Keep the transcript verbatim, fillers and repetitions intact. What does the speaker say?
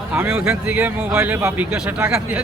আমি ওখান থেকে মোবাইলে বা বিকাশে টাকা দিয়ে।